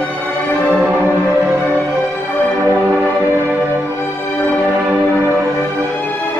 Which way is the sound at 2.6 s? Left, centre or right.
Right.